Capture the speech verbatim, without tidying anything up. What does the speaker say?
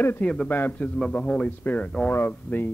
Of the baptism of the Holy Spirit or of the